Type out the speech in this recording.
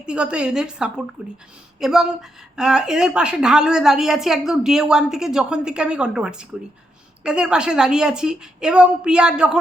ব্যক্তিগত এদের সাপোর্ট করি এবং এদের পাশে ঢাল হয়ে দাঁড়িয়ে আছি একদম ডে ওয়ান থেকে, যখন থেকে আমি কন্ট্রোভার্সি করি এদের পাশে দাঁড়িয়ে আছি। এবং প্রিয়ার যখন